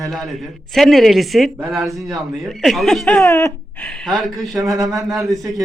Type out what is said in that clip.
Helal edin. Sen nerelisin? Ben Erzincanlıyım. Alıştık. Her kış hemen hemen neredeyse.